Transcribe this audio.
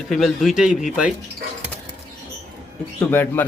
Female দুইটাই V pint, একটু ব্যাটমার্ক।